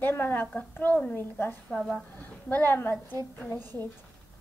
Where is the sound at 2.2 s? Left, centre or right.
Left.